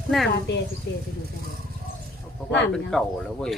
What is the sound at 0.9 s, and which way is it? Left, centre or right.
Speech, left.